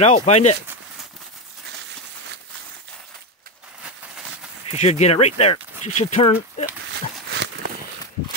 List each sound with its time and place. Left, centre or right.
0.0 s speech: left
4.6 s speech: left
6.9 s a sound: right